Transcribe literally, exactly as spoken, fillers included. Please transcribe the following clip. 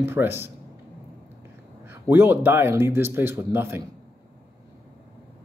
Press. We all die and leave this place with nothing.